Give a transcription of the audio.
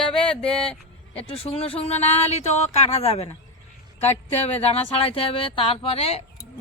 হবে দে একটু শুকনো শুকনো না হলে তো কাটা যাবে না, কাটতে হবে, দানা ছাড়াইতে হবে, তারপরে।